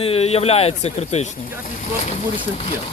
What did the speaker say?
Являється критичним. Я тобі просто говорю, що є.